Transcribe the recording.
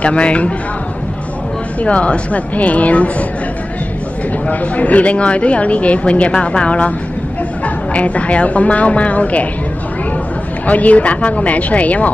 咁樣呢個 sweatpants，而另外都有呢幾款嘅包包咯。就係有個貓貓嘅，我要打返個名出嚟，因為。